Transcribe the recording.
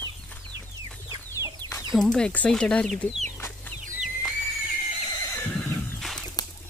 ரொம்ப எக்ஸைட்டடாக இருக்குது.